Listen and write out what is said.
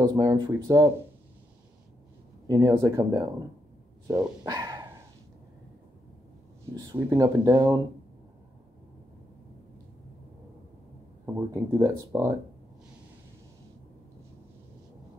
My arm sweeps up. Inhales, I come down. So just sweeping up and down and working through that spot.